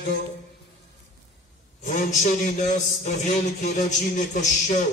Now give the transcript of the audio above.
Włączyli nas do wielkiej rodziny Kościoła.